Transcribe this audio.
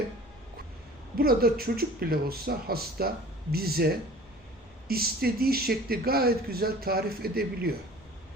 Burada çocuk bile olsa hasta bize istediği şekli gayet güzel tarif edebiliyor.